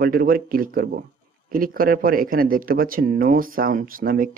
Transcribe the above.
উপর ক্লিক করব। ক্লিক করার পর এখানে দেখতে পাচ্ছেন নো সাউন্ডস নামে একটি।